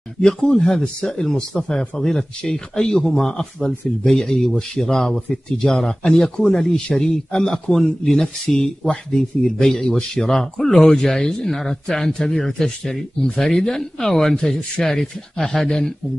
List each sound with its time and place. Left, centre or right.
0.2 s speech: centre